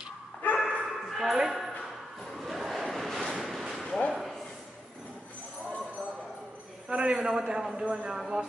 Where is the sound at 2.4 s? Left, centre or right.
Centre.